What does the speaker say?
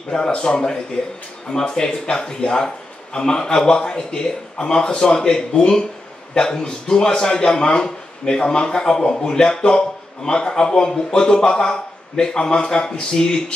Brada Sombra ete, a man 85 jaar, a man kan waka ete, a man gezondheid bun, dan un mus du wan sani gi a man, meki a man kan abi wan bun laptop, a man kan abi wan bun oto baka, meki a man kan prisiri.